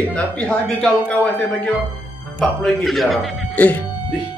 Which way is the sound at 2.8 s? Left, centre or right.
Centre.